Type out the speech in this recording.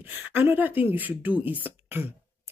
Another thing you should do is